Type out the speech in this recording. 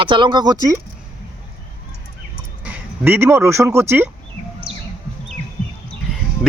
কাঁচা লঙ্কা কুচি, দিয়ে দিব রসুন কুচি।